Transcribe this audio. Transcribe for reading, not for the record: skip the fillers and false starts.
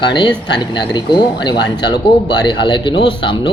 કારણે સ્થાનિક નાગરિકો અને વાહન ચાલકો ભારે હાલાકીનો સામનો.